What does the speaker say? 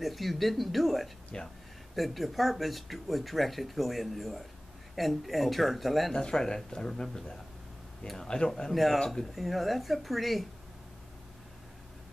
If you didn't do it, Yeah. the department was directed to go in and do it and charge the landowner. That's right. I remember that. Yeah, I don't, that's a good, Now, you know, that's a pretty.